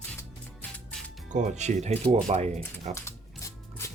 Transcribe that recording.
ก็ฉีดให้ทั่วใบนะครับ